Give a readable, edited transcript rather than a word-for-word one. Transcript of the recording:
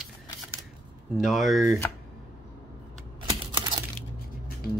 No.